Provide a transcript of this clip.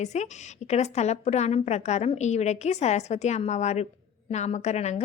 ఇక్కడ స్థల పురాణం ప్రకారం ఈవిడకి సరస్వతి అమ్మవారి నామకరణంగా.